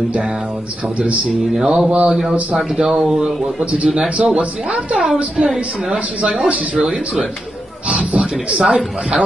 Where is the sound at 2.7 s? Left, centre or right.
Right.